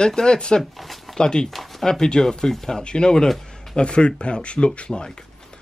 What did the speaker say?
That's a bloody Apidura food pouch. You know what a food pouch looks like.